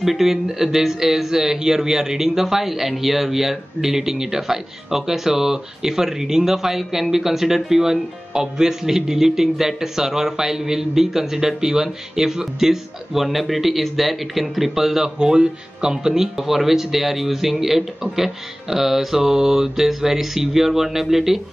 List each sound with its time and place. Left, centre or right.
0.0 s speech: centre